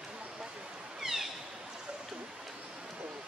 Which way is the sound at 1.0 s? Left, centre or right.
Centre.